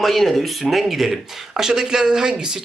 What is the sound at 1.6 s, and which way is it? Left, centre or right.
Speech, centre.